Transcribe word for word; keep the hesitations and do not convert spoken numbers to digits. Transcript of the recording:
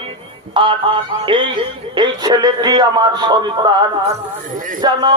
আর এই এই ছেলেটি আমার সন্তান। জানো।